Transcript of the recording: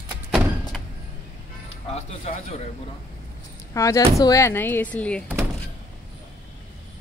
आज तो चार्ज हो रहा है पूरा। हाँ, जब सोया ना ये इसलिए।